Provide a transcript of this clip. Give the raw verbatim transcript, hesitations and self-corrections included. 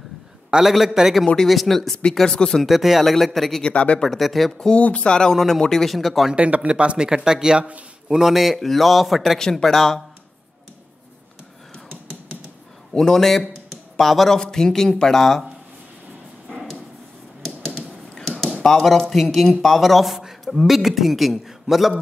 अलग अलग तरह के मोटिवेशनल स्पीकर्स को सुनते थे, अलग अलग तरह की किताबें पढ़ते थे। खूब सारा उन्होंने मोटिवेशन का कंटेंट अपने पास में इकट्ठा किया। उन्होंने law of attraction पढ़ा, उन्होंने power of thinking पढ़ा, power of thinking, power of big thinking, मतलब।